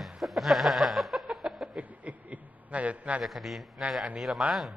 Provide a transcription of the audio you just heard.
น่าจะคดีน่าจะอันนี้ละมั้ง